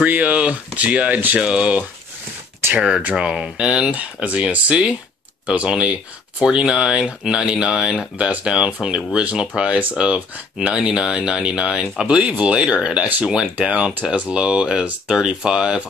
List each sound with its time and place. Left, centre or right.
0.0 s speech: right